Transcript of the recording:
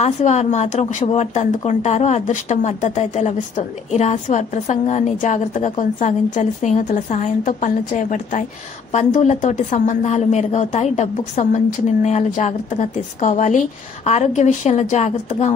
రాశి వారు మాత్రం ఒక శుభవార్త అందుకుంటారు. అదృష్టం మద్దతు అయితే లభిస్తుంది. ఈ రాశి వారి ప్రసంగాన్ని జాగ్రత్తగా కొనసాగించాలి. స్నేహితుల సహాయంతో పనులు చేయబడతాయి. బంధువులతోటి సంబంధాలు మెరుగవుతాయి. డబ్బుకు సంబంధించిన నిర్ణయాలు జాగ్రత్తగా తీసుకోవాలి. ఆరోగ్య విషయంలో జాగ్రత్తగా.